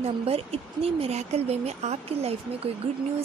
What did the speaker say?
Number इतने miracle वे में आपकी लाइफ में कोई गुड न्यूज़।